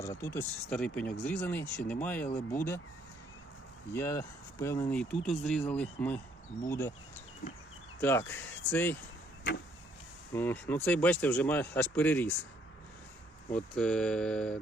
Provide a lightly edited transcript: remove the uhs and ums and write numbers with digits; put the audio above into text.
Тут ось старий пеньок зрізаний, ще немає, але буде. Я впевнений, і тут ось зрізали ми, буде. Так, цей, ну цей, бачите, вже має аж переріс. От.